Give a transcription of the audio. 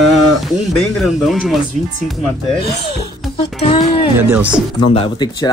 Um bem grandão de umas 25 matérias. Avatar! Meu Deus, não dá, eu vou ter que tirar.